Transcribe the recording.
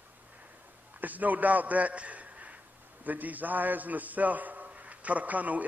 It's no doubt that the desires and the self, tarkanu.